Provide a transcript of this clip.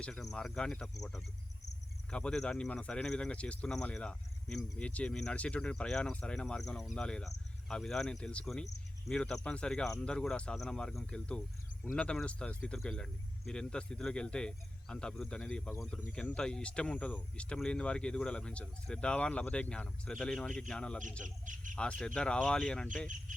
చేసేటువంటి మార్గాన్ని తప్పుపట్టద్దు. కాకపోతే దాన్ని మనం సరైన విధంగా చేస్తున్నామా లేదా, మేము నడిచేటువంటి ప్రయాణం సరైన మార్గంలో ఉందా లేదా, ఆ విధానాన్ని తెలుసుకొని మీరు తప్పనిసరిగా అందరూ కూడా సాధన మార్గంకి వెళ్తూ ఉన్నతమైన స్థితిలోకి వెళ్ళండి. మీరు ఎంత స్థితిలోకి వెళ్తే అంత అభివృద్ధి అనేది భగవంతుడు మీకు ఎంత ఇష్టం ఉంటుందో, ఇష్టం లేని వారికి ఏది కూడా లభించదు. శ్రద్ధావాన్ లభతే జ్ఞానం, శ్రద్ధ లేని వారికి జ్ఞానం లభించదు. ఆ శ్రద్ధ రావాలి అని అంటే